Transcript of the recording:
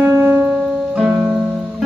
(no speech)